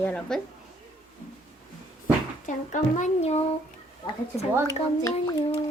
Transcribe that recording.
여러분. 잠깐만요. 나 대체 뭐 하는 건지. 잠깐만요.